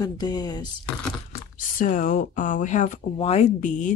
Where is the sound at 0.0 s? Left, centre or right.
Centre.